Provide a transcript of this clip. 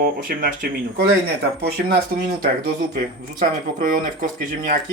18 minut. Kolejny etap. Po 18 minutach do zupy wrzucamy pokrojone w kostkę ziemniaki.